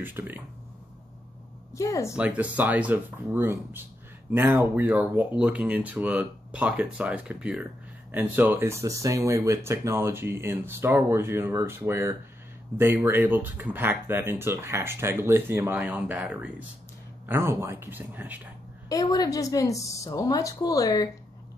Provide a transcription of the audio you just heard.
Used to be. Yes. Like the size of rooms. Now we are looking into a pocket-sized computer. And so it's the same way with technology in the Star Wars universe, where they were able to compact that into hashtag lithium-ion batteries. I don't know why I keep saying hashtag. It would have just been so much cooler.